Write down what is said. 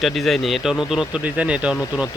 ডিজাইনে, এটাও নতুনত্ব ডিজাইন, এটাও নতুনত্ব।